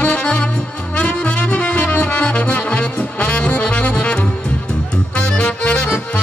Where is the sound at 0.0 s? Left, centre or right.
Left.